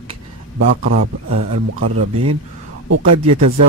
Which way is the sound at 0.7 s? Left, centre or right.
Right.